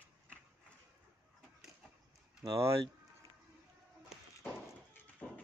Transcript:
はい。